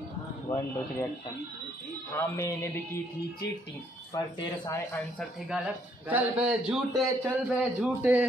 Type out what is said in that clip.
1 2 3 action. हाँ, मैंने भी की थी चीटिंग, पर तेरे सारे आंसर थे गलत। चल बे झूठे, चल बे झूठे।